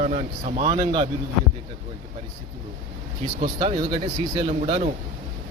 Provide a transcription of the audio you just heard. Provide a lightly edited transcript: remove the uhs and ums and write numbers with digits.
సమానంగా అభివృద్ధి చెందేటటువంటి పరిస్థితులు తీసుకొస్తాం. ఎందుకంటే శ్రీశైలం కూడాను.